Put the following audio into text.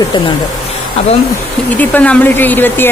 കിട്ടുന്നുണ്ട്. അപ്പം ഇതിപ്പം നമ്മൾ 27.